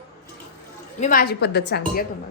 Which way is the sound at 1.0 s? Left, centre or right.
Left.